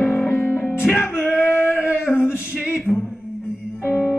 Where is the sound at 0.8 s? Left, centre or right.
Centre.